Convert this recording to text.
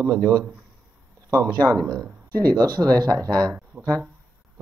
根本就放不下你们。这里头吃的闪闪，我看。